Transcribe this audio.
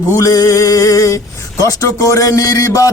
ভুলে। কষ্ট করে নির্বাচন।